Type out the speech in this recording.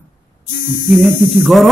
किरें तिची गरम।